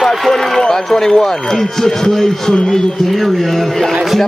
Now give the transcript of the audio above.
521. In sixth place from Hazleton area.